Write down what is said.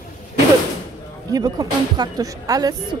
Hier bekommt man praktisch alles zu